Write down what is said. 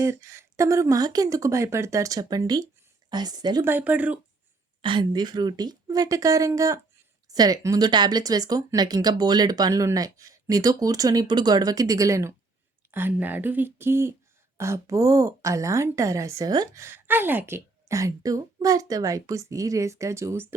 తమరు మాకెందుకు భయపడతారు చెప్పండి? అస్సలు భయపడరు అంది ఫ్రూటీ వెటకారంగా. సరే ముందు టాబ్లెట్స్ వేసుకో, నాకు ఇంకా బోలెడు పనులున్నాయి, నీతో కూర్చొని ఇప్పుడు గొడవకి దిగలేను అన్నాడు విక్కీ. అబ్బో అలా అంటారా సార్? అలాగే అంటూ భర్త వైపు సీరియస్గా చూస్తూ.